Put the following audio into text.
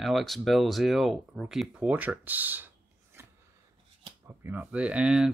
Alex Belzile, rookie portraits. Pop him up there. And